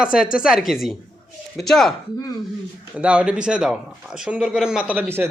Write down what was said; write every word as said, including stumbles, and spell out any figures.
আছে হচ্ছে চার কেজি, বুঝছো? দাও, এটা বিছাই দাও, সুন্দর করে মাথাটা বিছাই।